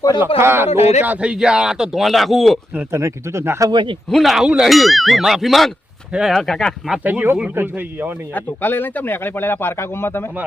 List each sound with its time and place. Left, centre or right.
0.2 s speech: right
1.1 s speech: centre
2.9 s speech: right
4.1 s speech: centre
6.4 s speech: centre
7.0 s speech: right
8.3 s speech: left